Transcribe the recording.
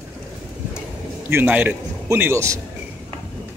United, Unidos.